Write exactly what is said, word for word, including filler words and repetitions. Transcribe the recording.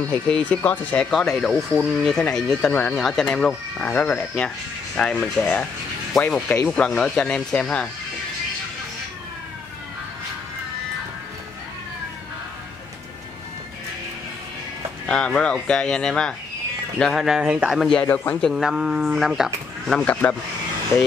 Thì khi ship có thì sẽ có đầy đủ full như thế này, như trên màn ảnh nhỏ cho anh em luôn. À, rất là đẹp nha. Đây mình sẽ quay một kỹ một lần nữa cho anh em xem ha. À, rất là ok nha anh em ha. Rồi, hiện tại mình về được khoảng chừng năm năm cặp, năm cặp đùm. Thì